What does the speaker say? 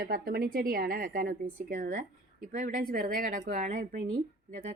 10 മണി ചെടിയാണ് വെക്കാൻ ഉദ്ദേശിക്കുന്നത്. ഇപ്പോൾ ഇവിടെ വെറുതെ കിടക്കുകയാണ്. ഇപ്പോൾ ഇനി ഇതൊക്കെ.